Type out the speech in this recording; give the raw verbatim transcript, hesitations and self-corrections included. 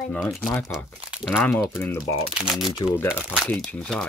No, it's my pack. And I'm opening the box and then you two will get a pack each inside.